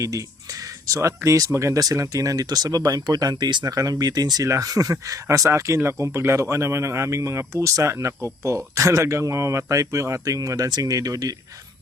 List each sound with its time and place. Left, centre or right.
0.0 s speech: right
1.8 s speech: right
4.4 s speech: right